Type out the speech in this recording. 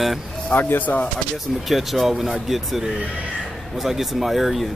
I guess I'm gonna catch y'all when I get to once I get to my area.